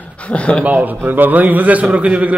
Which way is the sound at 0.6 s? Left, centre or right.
Right.